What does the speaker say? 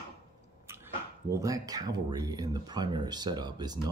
Well, that cavalry in the primary setup is not